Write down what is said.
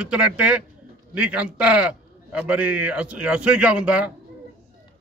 దళితులంటే నీకంత మరి అసూయగా ఉందా?